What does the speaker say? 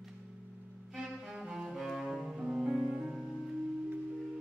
(no speech)